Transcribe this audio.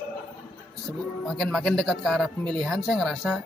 Makin dekat ke arah pemilihan, saya ngerasa.